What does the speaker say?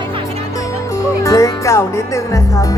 เพลงเก่านิดนึงนะครับ